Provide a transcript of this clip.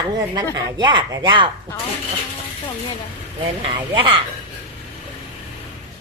เงินมันหายากอะเจ้า อ๋อ ช่วงนี้นะ เงินหายาก